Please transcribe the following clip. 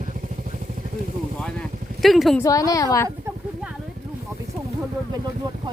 ขึ้นสูงซอยแน่ จึงถุงซอยแน่ว่ะ ไม่ต้องขึ้นยาเลยลุงเอาไปส่งรถรถรถรถค